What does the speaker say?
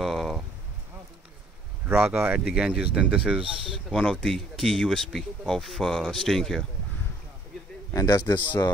Raaga at the Ganges, then this is one of the key USP of staying here. And that's this